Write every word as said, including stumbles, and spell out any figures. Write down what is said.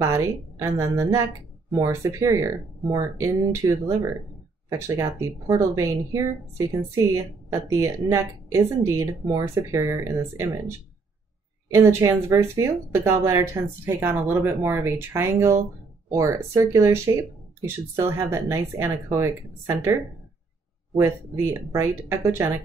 Body, and then the neck more superior, more into the liver. I've actually got the portal vein here, so you can see that the neck is indeed more superior in this image. In the transverse view, the gallbladder tends to take on a little bit more of a triangle or circular shape. You should still have that nice anechoic center with the bright echogenic